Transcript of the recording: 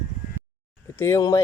Ito yung